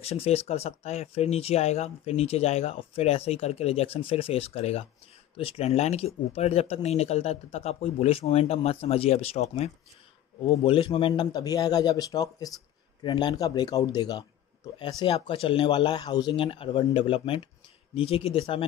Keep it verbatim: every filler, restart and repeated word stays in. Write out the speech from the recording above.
Face कर सकता है, फिर नीचे आएगा, फिर नीचे जाएगा और फिर ऐसे ही करके रिजेक्शन फिर फेस करेगा। तो इस ट्रेंड लाइन के ऊपर जब तक नहीं निकलता तब तक आप कोई बुलिश मोमेंटम मत समझिए अब स्टॉक में। वो बुलिश मोमेंटम तभी आएगा जब स्टॉक इस ट्रेंड लाइन का ब्रेकआउट देगा। तो ऐसे आपका चलने वाला है housing and urban development. नीचे की दिशा में।